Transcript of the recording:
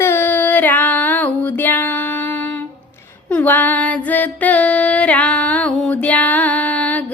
राहू द्या, वाजत राहू द्या.